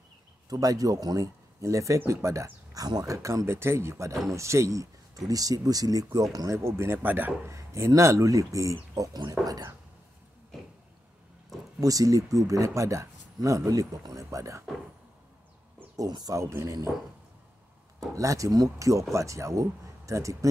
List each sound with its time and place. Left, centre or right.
0.5 s speech: right
5.2 s speech: right
6.5 s speech: right
7.5 s speech: right
11.8 s speech: right
16.1 s speech: right
16.3 s speech: right
18.0 s speech: right